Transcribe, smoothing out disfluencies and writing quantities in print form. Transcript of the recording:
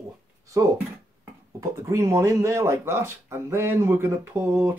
So we'll put the green one in there like that, and then we're going to put